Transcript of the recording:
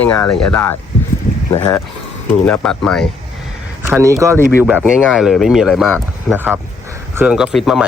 งานอะไรอย่างเงี้ยได้ นะฮะนี่หน้าปัดใหม่ คันนี้ก็รีวิวแบบง่ายๆเลยไม่มีอะไรมากนะครับ เครื่องก็ฟิตมาใหม่